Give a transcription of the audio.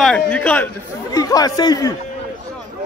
He can't save you.